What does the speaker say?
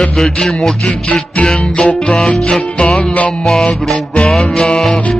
Seguimos insistiendo casi hasta la madrugada.